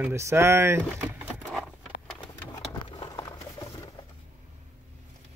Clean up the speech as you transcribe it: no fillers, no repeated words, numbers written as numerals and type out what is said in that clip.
On the side.